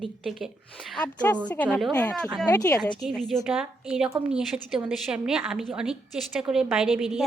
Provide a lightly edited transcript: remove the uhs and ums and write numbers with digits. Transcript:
দিক থেকে। তো চলো, আমি আজকে ভিডিওটা এইরকম নিয়ে এসেছি তোমাদের সামনে। আমি অনেক চেষ্টা করে বাইরে বেরিয়ে।